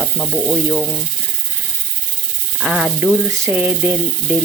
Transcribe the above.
At mabuo yung dulce de.